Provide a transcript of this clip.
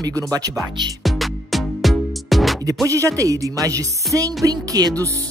Comigo no Bate-Bate. E depois de já ter ido em mais de 100 brinquedos,